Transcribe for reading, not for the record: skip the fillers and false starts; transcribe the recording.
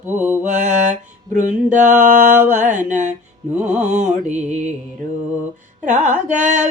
ಬೃಂದಾವನ ನೋಡಿರೋ. ರಾಘ.